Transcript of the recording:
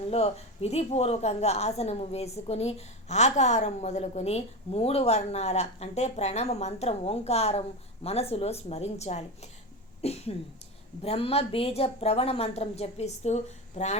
విధిపూర్వకంగా ఆసనము వేసుకుని ఆకారం మొదలుకొని మూడు వర్ణాల అంటే ప్రణవ మంత్రం ఓంకారం మనసులో స్మరించాలి. బ్రహ్మ బీజ ప్రవణ మంత్రం జపిస్తూ.